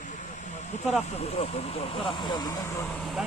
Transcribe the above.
Bu tarafta. Bu tarafta, bu tarafta. Geldim ben gördüm. Ben